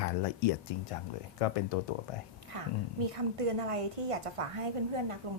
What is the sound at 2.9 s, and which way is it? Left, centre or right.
A woman's voice, right.